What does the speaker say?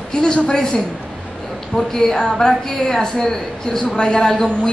¿Qué les ofrecen? Porque habrá que hacer, quiero subrayar algo muy